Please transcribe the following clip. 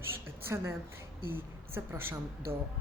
Cenę i zapraszam do